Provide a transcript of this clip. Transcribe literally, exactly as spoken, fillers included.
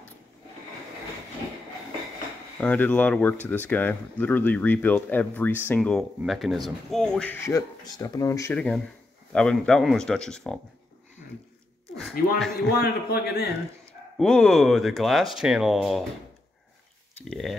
I did a lot of work to this guy. Literally rebuilt every single mechanism. Oh shit, stepping on shit again. That one, that one was Dutch's fault. You wanted, you wanted to plug it in. Ooh, the glass channel. Yeah.